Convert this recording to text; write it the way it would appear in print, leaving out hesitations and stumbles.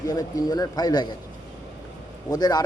সিপিএমের তিনজনের ফাইল হয়ে গেছে। ওদের।